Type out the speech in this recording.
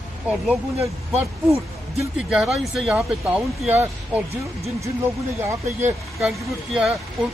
और लोगों ने भरपूर दिल की गहराई से यहाँ पे तआवुन किया है और जिन जिन लोगों ने यहाँ पे ये कंट्रीब्यूट किया है उन।